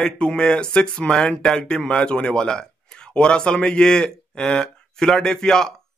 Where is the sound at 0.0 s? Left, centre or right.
Centre.